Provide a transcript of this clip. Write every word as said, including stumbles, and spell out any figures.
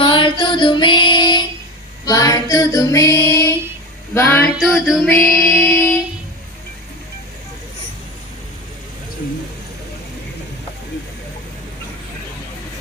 வாழ்த்துதுமே வாழ்த்துதுமே வாழ்த்துதுமே.